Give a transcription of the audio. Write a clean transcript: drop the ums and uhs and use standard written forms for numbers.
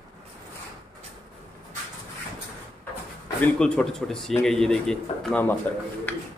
बिल्कुल छोटे छोटे सींग है, ये देखिए ना मात्र।